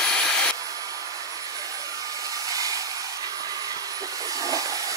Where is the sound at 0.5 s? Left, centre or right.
Right.